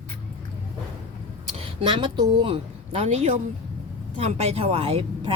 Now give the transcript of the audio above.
น้ำมะตูมเรานิยม ทำไปถวายพระ